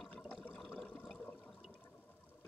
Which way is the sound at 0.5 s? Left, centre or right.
Centre.